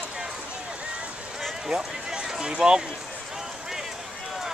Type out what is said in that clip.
Yep. We've all.